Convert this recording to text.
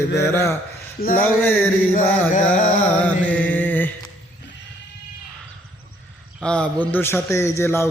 বেড়া লাউয়েরই বাগানে। বন্ধুর সাথে এই যে লাউ।